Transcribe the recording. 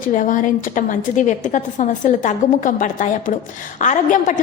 వ్యవహరించటం మంచిది. వ్యక్తిగత సమస్యలు తగ్గుముఖం పడతాయి. అప్పుడు ఆరోగ్యం పట్ల.